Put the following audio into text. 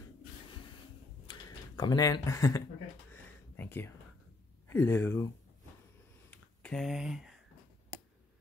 Coming in. Okay. Thank you. Hello. Okay.